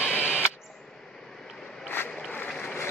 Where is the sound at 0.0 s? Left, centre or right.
Right.